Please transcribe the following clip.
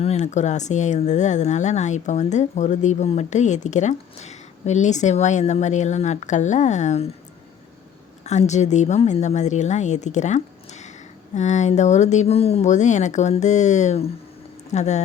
எனக்கு ஒரு ஆசையாக இருந்தது. அதனால் நான் இப்போ வந்து ஒரு தீபம் மட்டும் ஏற்றிக்கிறேன். வெள்ளி செவ்வாய் இந்த மாதிரியெல்லாம் நாட்களில் 5 தீபம் இந்த மாதிரியெல்லாம் ஏற்றிக்கிறேன். இந்த ஒரு தீபங்கும்போது எனக்கு வந்து அதை.